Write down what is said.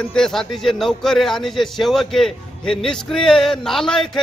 जनतेसाठी जे नोकर आहे आणि जे सेवक आहे हे निष्क्रिय आहे, नालायक आहे.